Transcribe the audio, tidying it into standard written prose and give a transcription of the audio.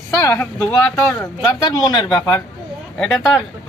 Sir, দোয়া তো যার যার মনের ব্যাপার, এটা তার।